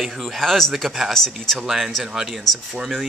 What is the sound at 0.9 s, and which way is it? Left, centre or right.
Speech, centre.